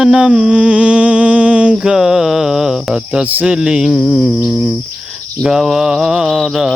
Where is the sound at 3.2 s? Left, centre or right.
Right.